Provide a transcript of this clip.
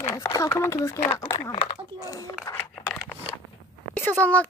Yes, come on, let's get out. Oh, come on. Okay, mommy. This is unlocked.